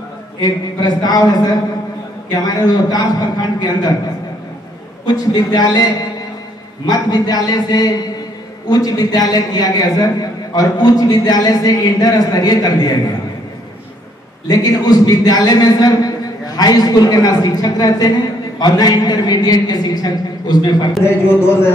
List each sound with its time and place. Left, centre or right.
0.4 s a man's voice: left
5.0 s a man's voice: left
14.5 s a man's voice: left
21.0 s speech: left